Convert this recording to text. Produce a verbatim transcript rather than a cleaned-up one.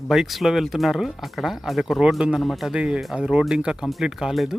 Bikes లో వెళ్తున్నారు అక్కడ. అది ఒక రోడ్డు ఉందన్నమాట. అది అది రోడ్డు ఇంకా కంప్లీట్ కాలేదు.